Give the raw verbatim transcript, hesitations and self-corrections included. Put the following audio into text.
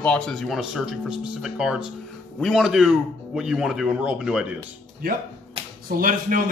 Boxes, you want us searching for specific cards. We want to do what you want to do, and we're open to ideas. Yep. So let us know in the